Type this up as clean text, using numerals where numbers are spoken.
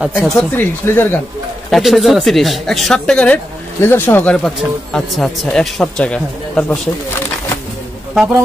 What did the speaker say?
136 laser গান। 136। 160 টাকা rate, laser সহকারে পাচ্ছেন। আচ্ছা আচ্ছা, 160 টাকা। তার পাশে তারপর।